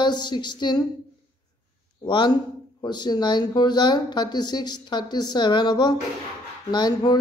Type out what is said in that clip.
16, 1 4 9 4 জাৰ 36, 37 হ'ব, 9 4।